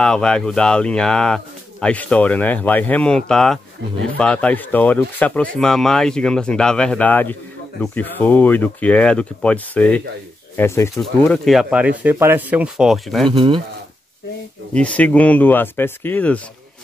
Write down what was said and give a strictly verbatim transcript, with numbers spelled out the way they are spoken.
Vai ajudar a alinhar a história, né? Vai remontar, uhum. de fato, a história, o que se aproximar mais, digamos assim, da verdade, do que foi, do que é, do que pode ser essa estrutura que aparecer, parece ser um forte, né? Uhum. E segundo as pesquisas,